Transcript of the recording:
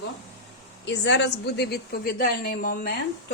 І зараз буде відповідальний момент.